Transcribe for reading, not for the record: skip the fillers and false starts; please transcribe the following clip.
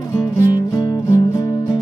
(no speech)